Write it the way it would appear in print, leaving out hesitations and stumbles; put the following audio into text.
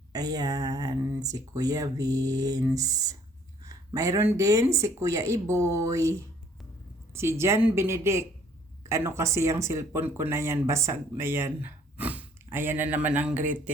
Ayan, si Kuya Vince. Mayroon din si Kuya Iboy. Si John Benedict. Ano kasi yung cellphone ko na yan, basag na yan. Ayan na naman ang greeting.